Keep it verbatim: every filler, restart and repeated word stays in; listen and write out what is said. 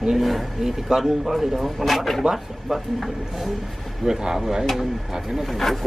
Nghỉ, nghỉ thì cân có gì đâu, con bắt thì bắt, bắt thì thôi. Vừa thả vừa ấy, thả thế nó thành.